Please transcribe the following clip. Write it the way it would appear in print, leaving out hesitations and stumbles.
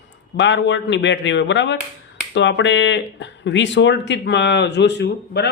12 વોલ્ટની બેટરી હોય, બરાબર? તો આપણે 20 વોલ્ટથી જ જોશું, બરાબર.